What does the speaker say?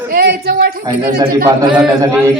फायनलसाठी पात्र ठरण्यासाठी एक.